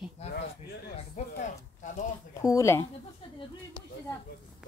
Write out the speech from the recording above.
Pool.